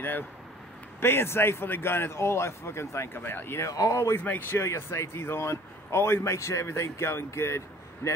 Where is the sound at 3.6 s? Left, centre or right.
Left.